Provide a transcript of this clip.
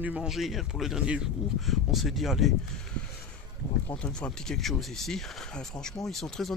Venu manger hier pour le dernier jour. On s'est dit allez, on va prendre une fois un petit quelque chose ici. Franchement, ils sont très